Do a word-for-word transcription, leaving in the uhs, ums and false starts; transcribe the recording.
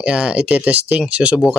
uh, itetesting. Susubukan.